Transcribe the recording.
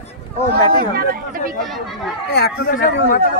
ও ম্যাটেই হবে। একটা তো ম্যাটে।